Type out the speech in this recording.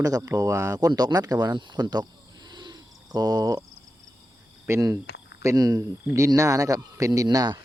นะครับเพราะว่าคนตกนัดครับวันนั้นคนตก ก็ เป็นดินหน้านะครับ เป็นดินหน้า